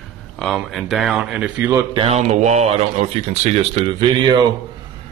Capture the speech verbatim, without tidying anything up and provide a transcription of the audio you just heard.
Um, and down, and if you look down the wall, I don't know if you can see this through the video.